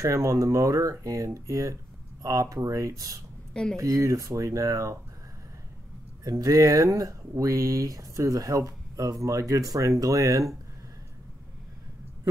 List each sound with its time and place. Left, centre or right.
0.0 s speech: right
6.2 s speech: right